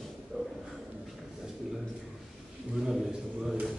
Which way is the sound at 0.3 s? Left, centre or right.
Right.